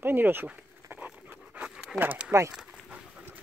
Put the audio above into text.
Prendilo su. No, vai.